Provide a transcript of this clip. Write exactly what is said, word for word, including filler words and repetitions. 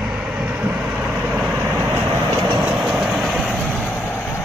(no speech)